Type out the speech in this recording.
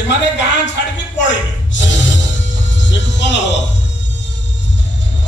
ସେମାନେ ଗାଁ ଛାଡ଼ିକି ପଳେଇବେ। ସେଠୁ କଣ ହବ?